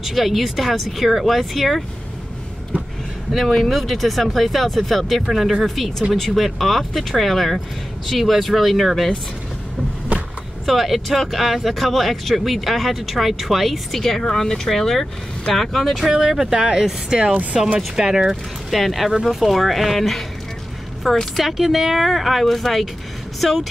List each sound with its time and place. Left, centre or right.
0.0 s speech: centre
3.3 s speech: centre
10.7 s speech: centre
16.5 s speech: right
17.2 s speech: right
17.7 s speech: centre
18.7 s speech: centre
21.0 s speech: centre